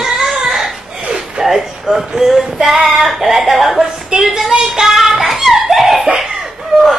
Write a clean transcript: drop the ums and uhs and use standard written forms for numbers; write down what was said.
かしこくんさ、体は欲してるじゃないか。何を言ってるんですか。もう。